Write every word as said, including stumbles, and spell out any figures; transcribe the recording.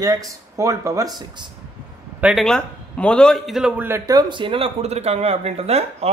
X whole power six. ரைட்டுங்களா? மொதல் இதில் உள்ள டேர்ம்ஸ் என்னென்ன கொடுத்துருக்காங்க அப்படின்றத.